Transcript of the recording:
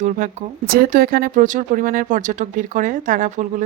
দুর্ভাগ্য। যেহেতু এখানে প্রচুর পরিমাণের পর্যটক ভিড় করে, তারা ফুলগুলো।